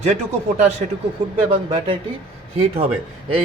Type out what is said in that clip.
যেটুকু ফোটার সেটুকু ফুটবে এবং ব্যাটারিটি হিট হবে। এই।